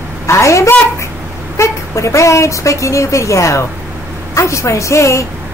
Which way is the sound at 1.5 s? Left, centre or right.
Left.